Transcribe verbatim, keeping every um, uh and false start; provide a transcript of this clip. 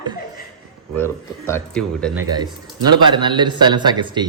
വെറുതെ തട്ടി വിടന്നെ ഗൈസ്. നിങ്ങൾ പറ, നല്ലൊരു സ്ഥലം സജസ്റ്റ് ചെയ്യും.